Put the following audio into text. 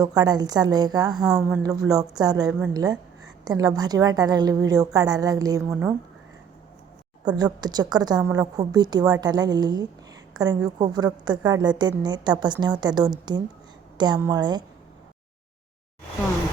काढायला चालू आहे का? हां म्हणलं, ब्लॉग चालू आहे म्हणलं. त्यांना भारी वाटायला लागले व्हिडिओ काढायला लागले म्हणून. पण रक्त चेक करताना मला खूप भीती वाटायला लागलेली, कारण की खूप रक्त काढलं त्यांनी, तपासण्या होत्या 2-3, त्यामुळे.